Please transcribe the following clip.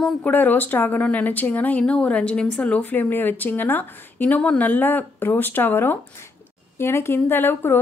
கூட ரோஸ்ட் ஆகணும்னு நினச்சிங்கன்னா இன்னும் ஒரு 5 நிமிஷம் லோ ஃப்ளேம்லேயே வச்சிங்கன்னா இன்னமும் நல்லா ரோஸ்ட்டாக வரும். எனக்கு இந்த அளவுக்கு.